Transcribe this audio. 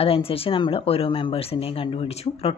അതനുസരിച്ച് നമ്മൾ ഓരോ മെമ്പേഴ്സിന്റെയും കണ്ടുപിടിച്ചു.